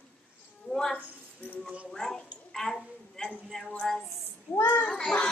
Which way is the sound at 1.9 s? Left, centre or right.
Centre.